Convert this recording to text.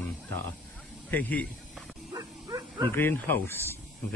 Ta a, hei hi green house.